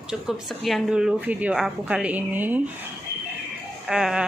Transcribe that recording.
Cukup sekian dulu video aku kali ini.